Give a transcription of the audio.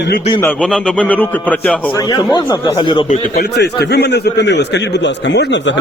Людина, вона до мене руки протягувала. Це можна взагалі робити? Поліцейський, ви мене зупинили. Скажіть, будь ласка, можна взагалі?